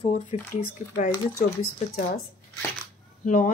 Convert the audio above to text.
450 इसकी प्राइस है, 2450। लॉन।